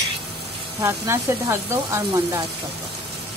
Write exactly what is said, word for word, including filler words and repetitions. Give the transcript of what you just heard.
ढकना से ढक दो और मंदा आँच पकाओ।